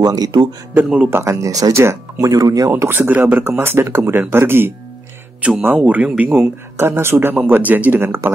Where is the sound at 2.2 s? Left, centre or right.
Right.